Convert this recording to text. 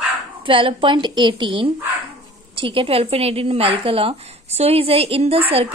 12.18, ٹھیک ہے، 12.18 نیومیریکل آ۔ So he say in the circle.